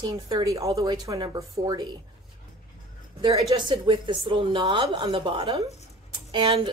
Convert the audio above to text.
30 all the way to a number 40. They're adjusted with this little knob on the bottom, and